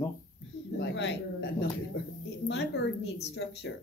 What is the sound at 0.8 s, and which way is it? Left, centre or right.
Speech, left.